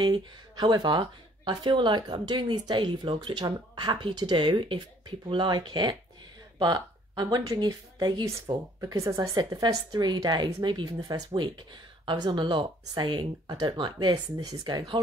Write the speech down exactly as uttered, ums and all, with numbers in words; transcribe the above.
However, I feel like I'm doing these daily vlogs, which I'm happy to do if people like it, but I'm wondering if they're useful because, as I said, the first three days, maybe even the first week, I was on a lot saying I don't like this and this is going horrible.